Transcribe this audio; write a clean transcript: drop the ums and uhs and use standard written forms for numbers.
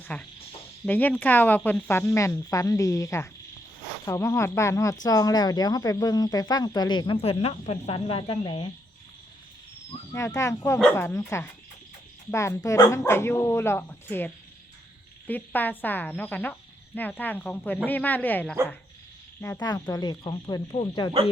ค่ะ ได้ยินข่าวว่าเพิ่นฝันแม่นฝันดีค่ะ เขามาหอดบ้านหอดซองแล้ว เดี๋ยวเราไปเบิ่งไปฟังตัวเลขน้ำเพิ่นเนาะเพิ่นฝันว่าจังได แนวทางความฝันค่ะ บ้านเพิ่นมันก็อยู่เลาะเขต ติดปราสาทเนาะค่ะเนาะแนวทางของเพิ่นมีมาเรื่อยล่ะค่ะ แนวทางตัวเลขของเพิ่นภูมิเจ้าที่